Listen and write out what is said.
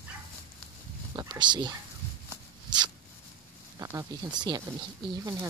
Leprosy. I don't know if you can see it, but he even has